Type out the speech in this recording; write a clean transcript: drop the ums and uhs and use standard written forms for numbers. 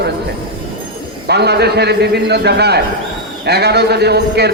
করেছে। বাংলাদেশের বিভিন্ন জায়গায় 11 দলীয় ঐক্যের।